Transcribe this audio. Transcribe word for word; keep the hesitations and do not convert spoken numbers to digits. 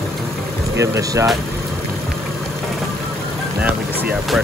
Let's give it a shot. Now we can see our pressure.